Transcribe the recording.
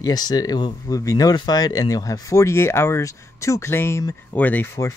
Yes, it will be notified, and they'll have 48 hours to claim, or they forfeit.